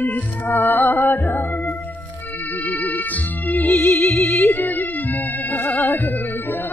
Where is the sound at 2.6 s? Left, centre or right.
Left.